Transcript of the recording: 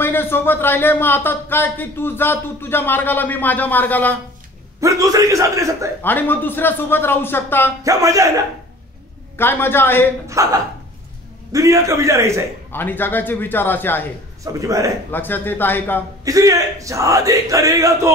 महिने सोबत राहिले, मग आता काय की तू जा, तू तुझ्या मार्गाला, मी माझ्या मार्गाला. फिर दूसरे के साथ रह सकता है. आणि मग दुसऱ्या सोबत राहू शकता. क्या मजा है ना? काय मजा आहे! दुनिया का विचार ऐसा है. आणि जगाचे विचार असे आहे. समझ में आ रहा है? लक्षात येत आहे का? इसलिए शादी करेगा तो.